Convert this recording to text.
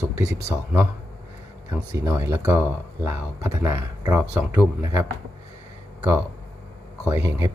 ศุกร์ที่ 12 เนาะ ทั้งสีน้อยแล้วก็ลาวพัฒนารอบ 2 ทุ่มนะครับ ก็ ขอให้เฮงให้